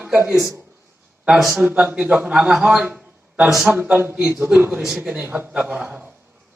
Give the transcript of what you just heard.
দিয়েছে। তার সন্তানকে যখন আনা হয়, তার সন্তানকে জবাই করে সেখানে হত্যা করা হয়।